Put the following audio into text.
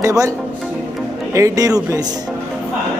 Table 80 rupees.